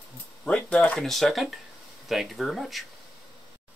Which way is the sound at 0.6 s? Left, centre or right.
Centre.